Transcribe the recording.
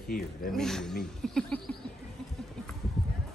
Here, that mean with me.